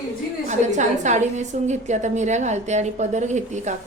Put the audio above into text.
आता छान साडी नेसून घेतली, आता मिऱ्या घालते आणि पदर घेते काकू.